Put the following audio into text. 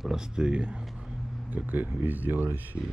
Простые, как и везде в России.